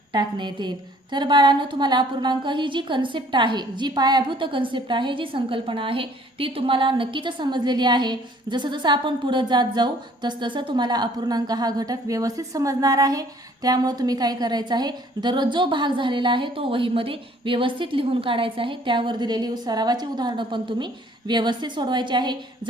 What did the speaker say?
टाकण्यात येईल. तर बाळांनो, तुम्हाला अपूर्णांक ही जी कन्सेप्ट आहे, जी पायाभूत कन्सेप्ट आहे, जी संकल्पना आहे, ती तुम्हाला नक्कीच समजलेली आहे. जसं जसं आपण पुढं जात जाऊ, तसं तसं तुम्हाला अपूर्णांक हा घटक व्यवस्थित समजणार आहे. त्यामुळे तुम्ही काय करायचं आहे, दररोज जो भाग झालेला आहे तो वहीमध्ये व्यवस्थित लिहून काढायचा आहे. त्यावर दिलेली सरावाची उदाहरणं पण तुम्ही व्यवस्थित सोडवायची आहे.